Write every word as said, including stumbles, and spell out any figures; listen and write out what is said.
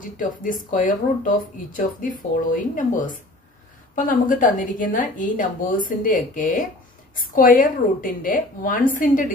Of the square root of each of the following numbers. അപ്പൊ നമുക്ക് തന്നിരിക്കുന്ന ഈ നമ്പേഴ്സിന്റെയൊക്കെ സ്ക്വയർ റൂട്ടിന്റെ വൺസിന്റെ.